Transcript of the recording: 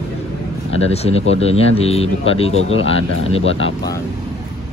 Ada di sini kodenya, dibuka di Google ada. Ini buat apa?